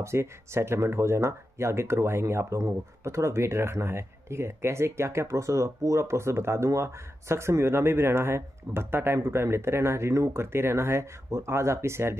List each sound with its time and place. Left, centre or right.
0.0 s speech: right